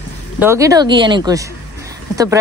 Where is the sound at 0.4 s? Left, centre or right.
Centre.